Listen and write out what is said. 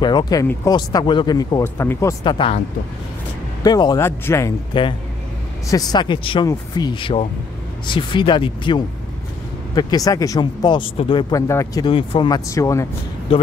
Ok, mi costa quello che mi costa, mi costa tanto, però la gente, se sa che c'è un ufficio, si fida di più, perché sa che c'è un posto dove puoi andare a chiedere un'informazione, dove